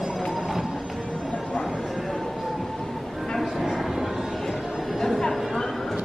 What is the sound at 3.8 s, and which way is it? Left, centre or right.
Vehicle, centre.